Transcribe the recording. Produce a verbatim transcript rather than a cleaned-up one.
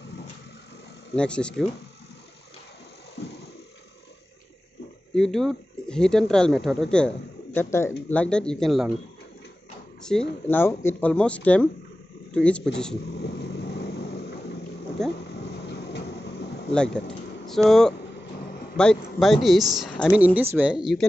Next screw. You do hit and trial method, okay? That uh, like that you can learn. See, now it almost came to its position, okay, like that. So by, by this, I mean in this way you can.